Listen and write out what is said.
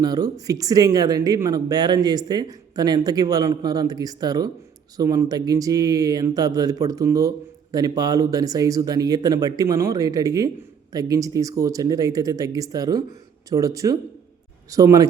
Fixed ఏం కాదండి, మనకు బేరం చేస్తే తను ఎంతకి ఇవ్వాలనుకున్నారో అంతకి ఇస్తారు. సో మనం తగ్గించి ఎంత అది పడుతుందో, దాని పాలు, దాని సైజు, దాని ఈతని బట్టి మనం రేట్ అడిగి తగ్గించి తీసుకోవచ్చండి. రైతు అయితే తగ్గిస్తారు, చూడొచ్చు. సో మనకి.